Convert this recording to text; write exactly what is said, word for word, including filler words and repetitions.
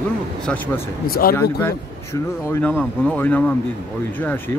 Olur mu? Saçma şey. Mesela argo Yani ben şunu oynamam, bunu oynamam değilim. Oyuncu her şeyi